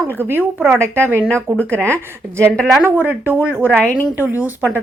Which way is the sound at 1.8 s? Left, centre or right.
Right.